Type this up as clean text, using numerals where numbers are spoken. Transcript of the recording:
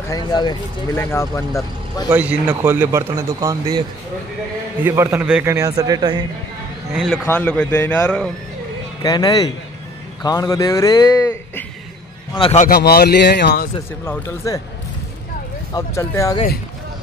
खाएंगे आगे, मिलेंगे आपको अंदर। कोई जिन खोल दे बर्तन दुकान देख, ये बर्तन बेचने यहाँ से डेटा है यहीं लो खान लो कोई देना रो कहना ही खान को देव रे। खाना खा खा मांग लिए हैं यहाँ से शिमला होटल से। अब चलते हैं आगे।